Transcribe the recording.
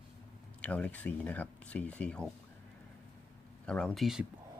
เอาเลข4นะครับ446สำหรับวันที่